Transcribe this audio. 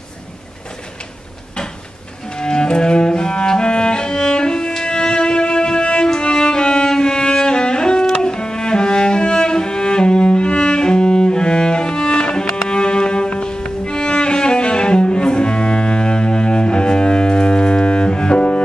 (no speech)